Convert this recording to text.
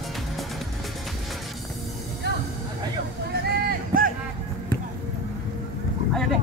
Ayo deh.